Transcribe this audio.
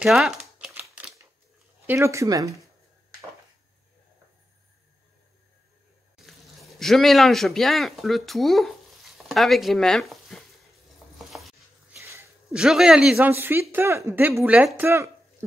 Et le cumin. Je mélange bien le tout avec les mains. Je réalise ensuite des boulettes.